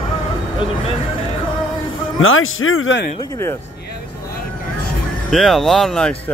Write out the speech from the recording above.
Those are men's pants. Nice shoes, ain't it? Look at this. Yeah, there's a lot of nice shoes. Yeah, a lot of nice stuff.